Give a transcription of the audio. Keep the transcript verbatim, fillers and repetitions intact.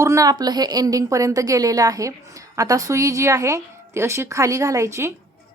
पूर्ण आपलं हे एंडिंगपर्यंत गेलेलं आहे. आता सुई जी आहे ती अशी खाली घालायची.